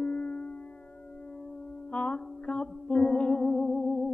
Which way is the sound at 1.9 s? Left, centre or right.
Left.